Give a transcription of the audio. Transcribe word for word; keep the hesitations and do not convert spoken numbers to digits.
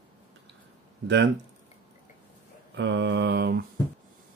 Then um,